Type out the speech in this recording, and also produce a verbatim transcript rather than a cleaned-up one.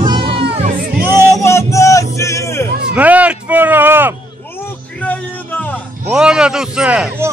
Слава нації! Смерть ворогам! Україна! Понад усе!